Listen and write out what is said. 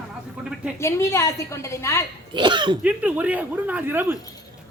ஆசை கொண்டு விட்டேன். என் மீது ஆசை கொண்டதினால் இன்று ஒரே ஒரு நாள் இரவு.